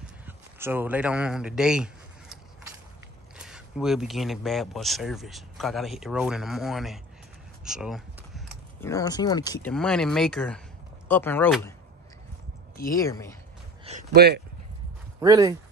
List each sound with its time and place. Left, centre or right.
0.6 s speech: centre
3.3 s speech: centre
8.8 s speech: centre
12.9 s speech: centre
13.8 s speech: right
15.1 s speech: centre